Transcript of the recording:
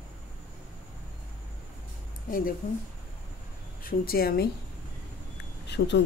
এই দেখুন, সূচে আমি সুতো।